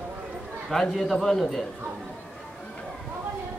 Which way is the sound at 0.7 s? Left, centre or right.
Centre.